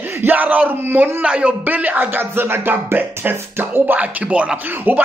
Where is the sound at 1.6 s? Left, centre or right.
Right.